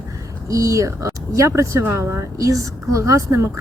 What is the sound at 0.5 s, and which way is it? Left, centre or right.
Speech, right.